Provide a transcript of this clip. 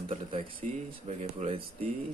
Terdeteksi sebagai Full HD.